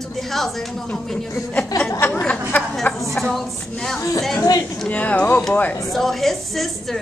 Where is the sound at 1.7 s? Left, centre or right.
Left.